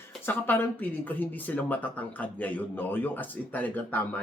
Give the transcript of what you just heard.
Saka parang feeling ko hindi sila matatangkad ngayon, no? Yung as in talagang tama.